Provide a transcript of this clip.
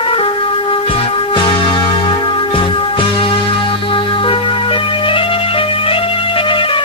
(no speech)